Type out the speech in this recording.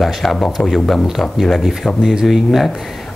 Adásában fogjuk bemutatni legifjabb nézőinknek.